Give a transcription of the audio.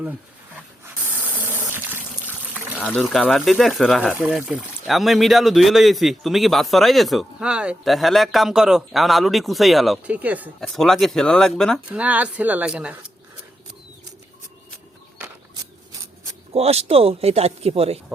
আলুর কালারটি দেখছো রাহাত? আমি মিড আলু ধুয়ে লইছি, তুমি কি ভাত চড়াই দিছো? হয়। তা হেলে এক কাম করো, এখন আলুটি কুচাই হালাও। ঠিক আছে। ছোলা কি ছেলা লাগবে না? না, আর ছেলা লাগে না। কষ্ট এটা আটকে পড়ে।